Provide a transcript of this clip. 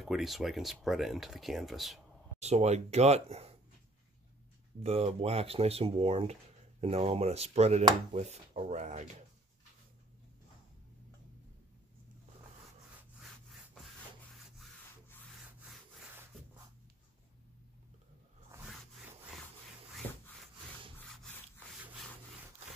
Liquidy so I can spread it into the canvas. So I got the wax nice and warmed, and now I'm going to spread it in with a rag.